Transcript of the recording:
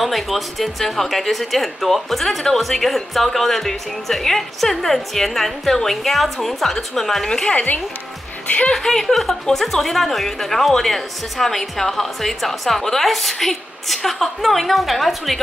美国时间真好，感觉时间很多。我真的觉得我是一个很糟糕的旅行者，因为圣诞节难得我应该要从早就出门嘛。你们看已经天黑了。我是昨天到纽约的，然后我有点时差没调好，所以早上我都在睡觉。弄一弄，赶快处理。